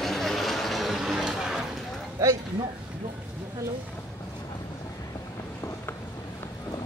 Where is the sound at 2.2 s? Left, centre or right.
Right.